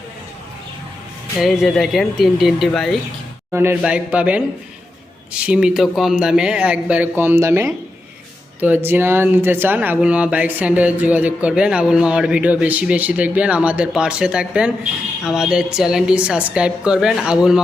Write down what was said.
এই যে দেখেন, তিনটি বাইক ধরনের বাইক পাবেন সীমিত কম দামে, একবারে কম দামে। তো যিনারা নিতে চান, আবুল মামা বাইক সেন্টারে যোগাযোগ করবেন। আবুল মামার ভিডিও বেশি বেশি দেখবেন, আমাদের পাশে থাকবেন, আমাদের চ্যানেলটি সাবস্ক্রাইব করবেন। আবুল।